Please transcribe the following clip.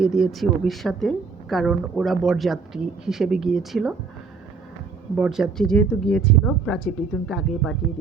দিয়েছি অভির সাথে, কারণ ওরা বরযাত্রী হিসেবে গিয়েছিল। বরযাত্রী যেহেতু গিয়েছিল, প্রাচী প্রীতমকে আগে পাঠিয়ে।